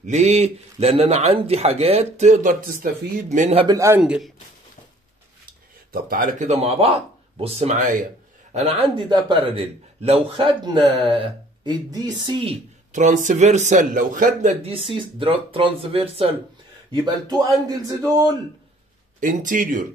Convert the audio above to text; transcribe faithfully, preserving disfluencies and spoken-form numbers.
ليه؟ لأن أنا عندي حاجات تقدر تستفيد منها بال angle. طب تعالى كده مع بعض، بص معايا، أنا عندي ده parallel، لو خدنا ال D C transversal، لو خدنا ال D C transversal يبقى ال two angles دول interior.